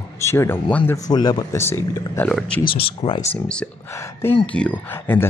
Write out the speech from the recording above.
Share the wonderful love of the Savior, the Lord Jesus Christ Himself. Thank you. And the